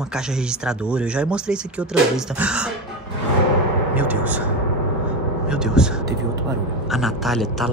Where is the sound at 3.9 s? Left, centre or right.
Centre.